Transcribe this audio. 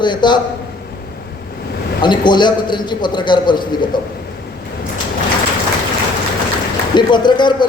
येतात आणि कोल्ह्यापत्र्यांची पत्रकार परिषद घेतात. ही पत्रकार.